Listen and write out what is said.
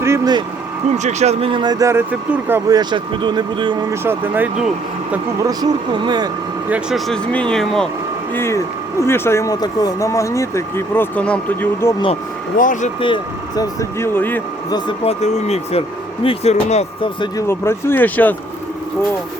Потрібний. Кумчик зараз мені знайде рецептурку, або я зараз піду, не буду йому мішати, знайду таку брошурку. Ми, якщо щось змінюємо, і, ну, вішаємо тако на магнітик, і просто нам тоді удобно важити це все діло і засипати у міксер. Міксер у нас, це все діло працює зараз по